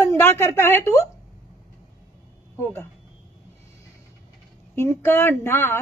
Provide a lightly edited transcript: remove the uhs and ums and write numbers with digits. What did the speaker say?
धंधा करता है तू? होगा इनका नाश।